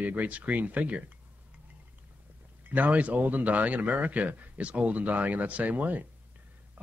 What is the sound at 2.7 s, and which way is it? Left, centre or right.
A man's voice, right.